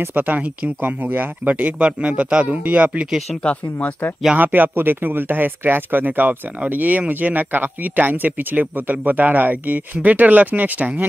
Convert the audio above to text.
पता नहीं क्यों कम हो गया है, बट एक बात मैं बता दूं, ये एप्लीकेशन काफी मस्त है। यहाँ पे आपको देखने को मिलता है स्क्रैच करने का ऑप्शन, और ये मुझे ना काफी टाइम से पिछले बता रहा है कि better luck next time.